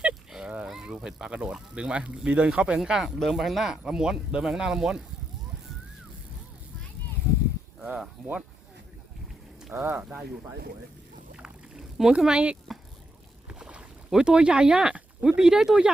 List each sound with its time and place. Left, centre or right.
0.0 s a sound: centre
0.6 s vehicle: centre
1.0 s speech: centre
7.9 s speech: centre
9.7 s speech: right
11.3 s rowboat: centre
15.4 s speech: centre